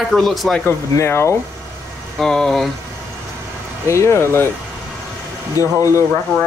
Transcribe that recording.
Looks like of now. And yeah, like get a whole little wraparound.